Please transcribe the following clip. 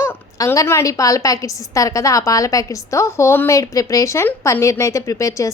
అంగన్వాడీ పాల ప్యాకెట్స్ ఇస్తారు కదా, ఆ పాల ప్యాకెట్స్తో home made preparation పన్నీర్ని అయితే ప్రిపేర్ చేస్తాను.